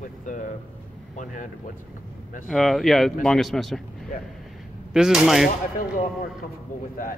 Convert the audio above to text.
With the one-handed, what's it? Messer? Yeah, longest Messer. Yeah. This is my. I feel a lot more comfortable with that.